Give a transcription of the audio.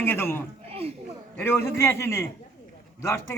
ভেঙে দেবো। এটা ওষুধ নিয়ে আসিনি 10 টাকা।